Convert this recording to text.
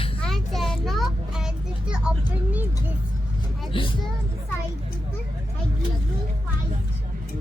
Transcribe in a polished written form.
I channel and to open this and the side I give you five.